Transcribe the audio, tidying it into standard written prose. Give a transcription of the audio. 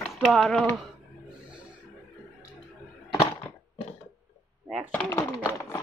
Bottle. I actually wouldn't know this.